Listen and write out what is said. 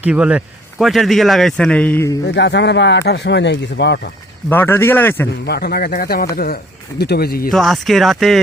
কি বলে, কয়টার দিকে লাগাইছেন এই গাছ? আমরা 8টার সময় নিয়ে গেছি, 12টা। 12টার দিকে লাগাইছেন? 12টা নাগাদ নাগাদ আমাদের 2টো বেজে গিয়েছে। তো আজকে রাতে।